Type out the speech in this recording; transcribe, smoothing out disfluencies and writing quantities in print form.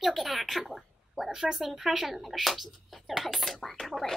有给大家看过我的 first impression 的那个视频，就是很喜欢，然后会。